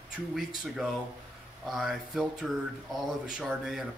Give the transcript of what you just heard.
2 weeks ago, I filtered all of the Chardonnay in a